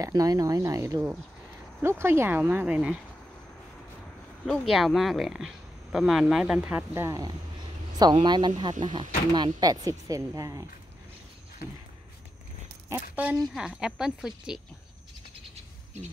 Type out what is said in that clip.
น้อยๆหน่อยลูกเขายาวมากเลยนะ ลูกยาวมากเลยอะประมาณไม้บรรทัดได้2ไม้บรรทัดนะคะ ประมาณ80 เซนได้ แอปเปิลค่ะแอปเปิลฟูจิ